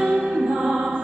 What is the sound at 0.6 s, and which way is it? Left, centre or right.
Music, right.